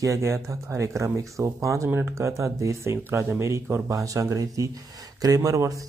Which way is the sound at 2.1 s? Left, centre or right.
Right.